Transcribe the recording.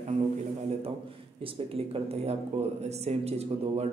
Lock ही लगा लेता हूँ। इस पर क्लिक करते ही आपको सेम चीज़ को दो बार।